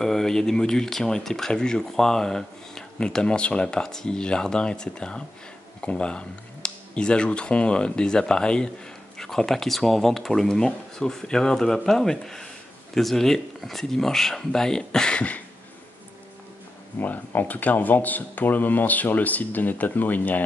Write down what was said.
Il y a des modules qui ont été prévus, je crois, notamment sur la partie jardin, etc. Donc ils ajouteront des appareils. Je crois pas qu'ils soient en vente pour le moment, sauf erreur de ma part, mais désolé, c'est dimanche, bye. Voilà. En tout cas, en vente pour le moment sur le site de Netatmo, il n'y a